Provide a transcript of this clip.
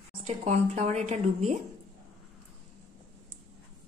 ফার্স্টে কর্নফ্লাওয়ার এটা ডুবিয়ে।